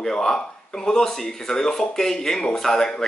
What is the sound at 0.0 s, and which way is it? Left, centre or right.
Speech, centre.